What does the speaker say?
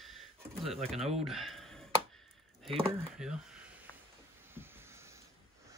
Is it like an old heater? Yeah.